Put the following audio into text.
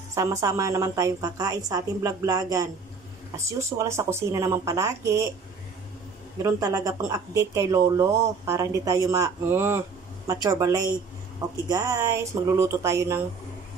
Sama-sama naman tayong kakain sa ating vlog-vlogan. As usual, sa kusina naman palagi. Meron talaga pang update kay Lolo para hindi tayo mature balay. Okay guys, magluluto tayo ng